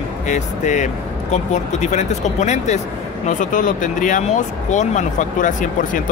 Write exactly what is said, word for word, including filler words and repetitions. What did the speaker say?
este, con, con diferentes componentes. Nosotros lo tendríamos con manufactura cien por ciento.